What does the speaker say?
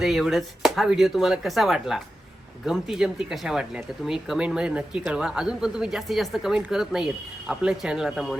एवढंच. हा व्हिडिओ तुम्हाला कसा वाटला, गमती जमती कशा वाटल्या, तर तुम्ही कमेंटमध्ये नक्की कळवा. अजून पण तुम्ही जास्तीत जास्त कमेंट करत नाही आहेत. आपलं चॅनल आता.